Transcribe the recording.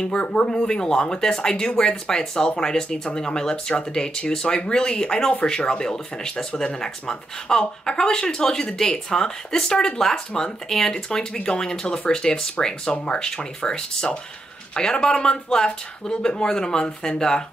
We're moving along with this. I do wear this by itself when I just need something on my lips throughout the day too. So I know for sure I'll be able to finish this within the next month. Oh, I probably should have told you the dates, huh? This started last month and it's going to be going until the first day of spring, so March 21st. So I got about a month left, a little bit more than a month, and